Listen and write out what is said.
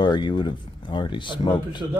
You would have already smoked.